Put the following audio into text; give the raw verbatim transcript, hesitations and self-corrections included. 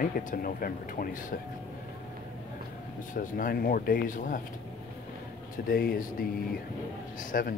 Make it to November twenty-sixth. It says nine more days left. Today is the seventeenth.